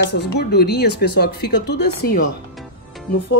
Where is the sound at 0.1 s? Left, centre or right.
Left.